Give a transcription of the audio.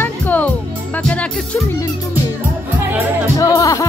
Ko, bakada ke chumin den tumin.